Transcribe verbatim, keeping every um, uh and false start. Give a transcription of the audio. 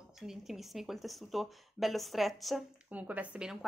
Sono di Intimissimi, quel tessuto bello stretch, comunque veste bene un.